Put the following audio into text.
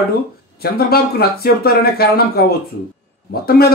పాటు చంద్రబాబుకు నచ్చ చెబుతారనే కారణం కావచ్చు. మొత్తం మీద.